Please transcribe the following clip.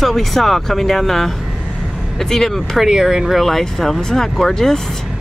What we saw coming down the, it's even prettier in real life though. Isn't that gorgeous?